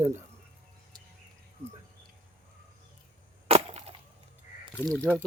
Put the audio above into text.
ഇത്.